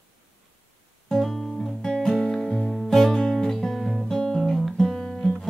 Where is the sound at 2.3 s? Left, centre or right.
Centre.